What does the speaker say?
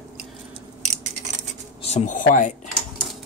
Some white.